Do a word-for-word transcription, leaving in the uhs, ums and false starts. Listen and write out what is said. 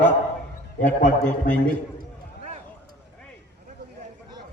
ఏర్పాటు చేయడమైంది.